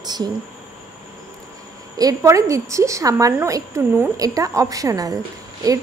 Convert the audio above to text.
এরপরে দিচ্ছি সামান্য একটু নুন, এটা অপশনাল।